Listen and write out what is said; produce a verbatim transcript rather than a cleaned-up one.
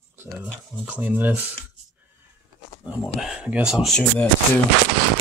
So I'm gonna clean this. I'm gonna, I guess I'll show that too.